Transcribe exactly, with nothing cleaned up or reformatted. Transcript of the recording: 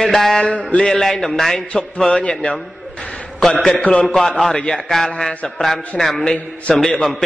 ដែលលាលែងតំណែងឈប់ធ្វើញាតិញោម គាត់គិតខ្លួនគាត់អស់រយៈកាលហាសិបប្រាំឆ្នាំនេះ សម្លៀកបំពាក់។